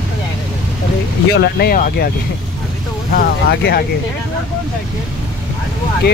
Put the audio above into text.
अरे ये वाला नहीं, आगे आगे, हाँ आगे आगे।